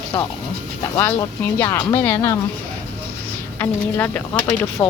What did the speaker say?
2 แต่ว่ารถนี้อย่าไม่แนะนำอันนี้แล้วเดี๋ยวก็ไปดูโฟ